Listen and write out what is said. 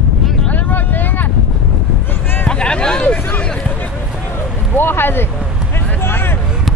Wall has it.